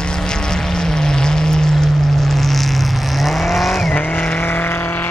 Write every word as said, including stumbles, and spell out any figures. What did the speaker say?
(no speech)